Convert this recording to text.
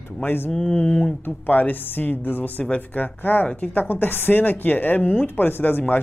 Mas muito parecidas. Você vai ficar, cara, o que que tá acontecendo aqui? É muito parecida as imagens.